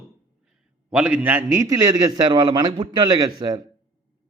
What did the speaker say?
వాళ్ళకి నీతి లేదు కదా సార్, వాళ్ళు మనకు పుట్టిన వాళ్ళే కదా సార్.